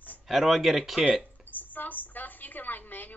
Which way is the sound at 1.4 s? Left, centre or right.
Left.